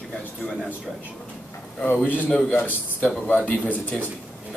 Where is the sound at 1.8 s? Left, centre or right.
Left.